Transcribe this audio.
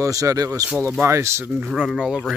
Said it was full of mice and running all over.